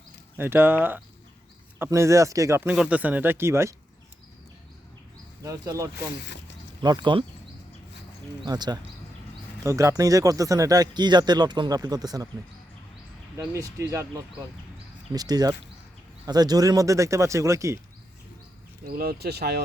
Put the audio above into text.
এটা আপনি যে আজকে গ্রাফটিং করতেছেন, এটা কি ভাই? এটা হচ্ছে লটকন। লটকন। আচ্ছা, তো গ্রাফটিং যে করতেছেন, এটা কি জাতের লটকন গ্রাফটিং করতেছেন আপনি? এটা মিষ্টি জাত লটকন। মিষ্টি জাত। আচ্ছা, ঝুড়ির মধ্যে দেখতে পাচ্ছি, এগুলো কি? এগুলো হচ্ছে সায়ন।